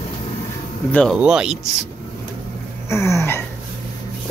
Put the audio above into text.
The lights.